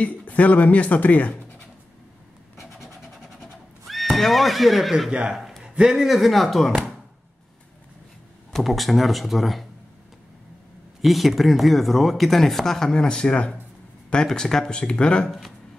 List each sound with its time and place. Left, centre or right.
0.0 s speech: left
2.6 s vehicle: centre
3.8 s speech: centre
5.3 s a sound: centre
5.6 s speech: centre
8.5 s speech: centre
11.0 s speech: centre